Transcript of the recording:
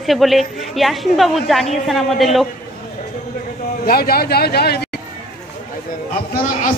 বলে ইয়াসিনবাবু জানিয়েছেন আমাদের লোক। আপনারা।